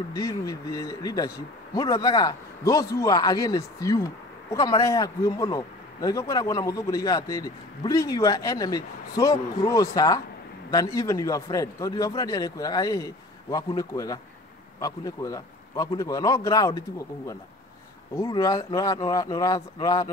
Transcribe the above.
Deal with the leadership, mũndũ ethaga those who are against you, ũkamarehe hakuhĩ mũno. Na nĩkĩo kwĩragwo na mũthũngũ nĩigaga atĩrĩrĩ, "Bring your enemy so closer than even your friend," tondũ your friend arĩkwĩraga, "Ĩhĩ, gwaku nĩ kwega, gwaku nĩ kwega, gwaku nĩ kwega," no ground tiguo kũhuana. Uhuru nĩ.